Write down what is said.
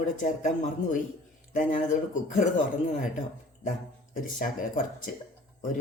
കൂടെ ചേർക്കാൻ മറന്നുപോയി. ഇതാ ഞാനതോട് കുക്കർ തുറന്നതാട്ടോ. ഇതാ ഒരു കുറച്ച് ഒരു